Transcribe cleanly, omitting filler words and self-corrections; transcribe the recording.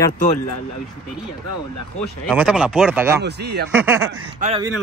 Toda la billutería acá, o la joya. Además estamos en la puerta acá. Estamos, sí, ahora vienen.